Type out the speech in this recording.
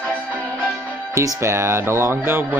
He spat along the